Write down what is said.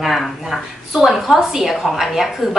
งามนะคะ ส่วนข้อเสียของอันเนี้ยคือ